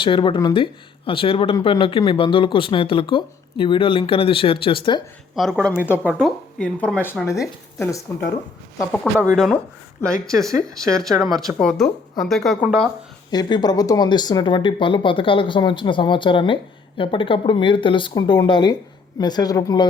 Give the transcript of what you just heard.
Share button ఉంది. ఆ share button పైన నొక్కి మీ బంధువులకు, స్నేహితులకు ఈ వీడియో లింక్ అనేది షేర్ చేస్తే వారు కూడా మీతో పాటు ఈ ఇన్ఫర్మేషన్ అనేది తెలుసుకుంటారు. తప్పకుండా వీడియోను లైక్ చేసి షేర్ చేయడం మర్చిపోవద్దు. అంతేకాకుండా ఏపీ ప్రభుత్వం అందిస్తున్నటువంటి పలు పథకాలకు సంబంధించిన సమాచారాన్ని ఎప్పటికప్పుడు మీరు తెలుసుకుంటూ ఉండాలి. మెసేజ్ రూపంలో.